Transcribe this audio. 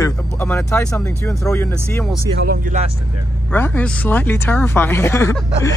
I'm going to tie something to you and throw you in the sea, and we'll see how long you last in there. Right, it's slightly terrifying.